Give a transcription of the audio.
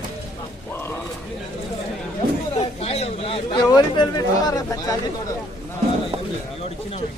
ఎవరి పేరు పెట్టుకున్నారా?